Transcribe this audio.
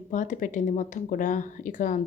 పాతి పెట్టింది మొత్తం కూడా ఇక.